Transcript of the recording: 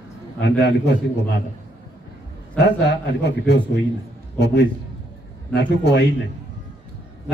And alikuwa single mother. Sasa alikuwa akipewa 4,000 kwa mwezi na tuko wanne.